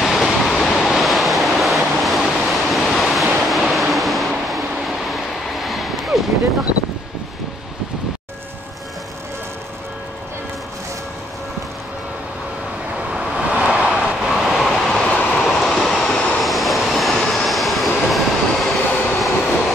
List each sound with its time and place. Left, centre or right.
0.0 s waves: centre
3.4 s vehicle: centre
13.1 s vehicle: centre
15.0 s vehicle: centre